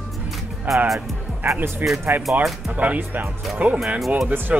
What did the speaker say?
Atmosphere type bar called Eastbound. So. Cool, man. Well, this show.